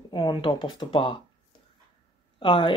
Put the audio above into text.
on top of the bar. I